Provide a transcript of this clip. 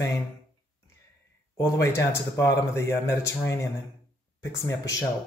Spain, all the way down to the bottom of the Mediterranean, and picks me up a shell.